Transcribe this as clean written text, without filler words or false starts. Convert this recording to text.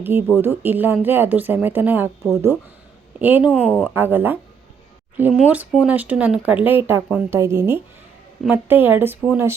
ತೆಗಿಬೋದು, ಇಲ್ಲಾಂದರೆ ಅದ್ರ ಸಮೇತನೇ ಹಾಕ್ಬೋದು, ಏನೂ ಆಗಲ್ಲ. ಇಲ್ಲಿ 3 ಸ್ಪೂನಷ್ಟು ನಾನು ಕಡಲೆ ಹಿಟ್ಟು ಹಾಕ್ಕೊತಾ ಇದ್ದೀನಿ. ಮತ್ತು 2 ಸ್ಪೂನಷ್ಟು.